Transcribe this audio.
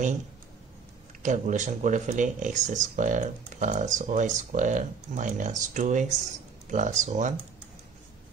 আমি ক্যালকুলেশন করে ফেলি, x square plus y square minus 2x plus 1।